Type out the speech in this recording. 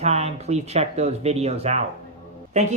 Time, please check those videos out. Thank you.